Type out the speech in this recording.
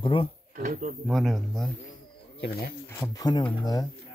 गुरु बन्यो भन्दा। के भने? बन्यो भन्दा।